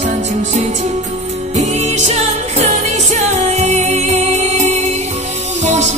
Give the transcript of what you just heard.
山穷水尽，一生和你相依。陌生。